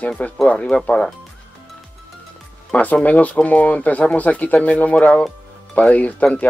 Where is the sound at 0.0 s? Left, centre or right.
Left.